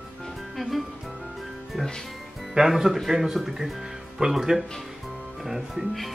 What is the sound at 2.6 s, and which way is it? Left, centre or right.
Speech, centre.